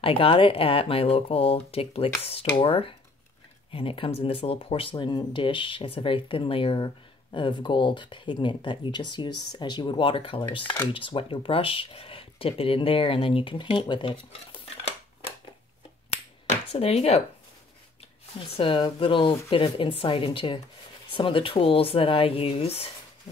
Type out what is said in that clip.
I got it at my local Dick Blick store, and it comes in this little porcelain dish. It's a very thin layer of gold pigment that you just use as you would watercolors. So you just wet your brush, dip it in there, and then you can paint with it. So there you go. That's a little bit of insight into some of the tools that I use.